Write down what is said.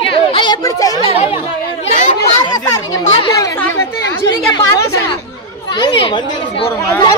அது எப்படி செய்வாரு? சார், பாருங்க சார், நீங்க பாருங்க.